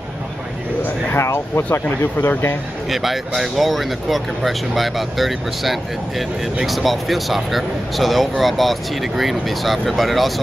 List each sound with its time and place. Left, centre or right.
0.8 s a sound: left
1.6 s speech: left
2.9 s speech: centre